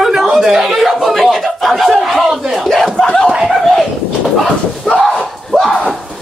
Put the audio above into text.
Calm down. Get the fuck I said calm down. Get the fuck away from me!